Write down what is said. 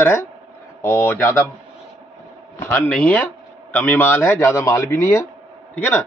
है और ज़्यादा थान नहीं है, कमी माल है, ज़्यादा माल भी नहीं है, ठीक है ना।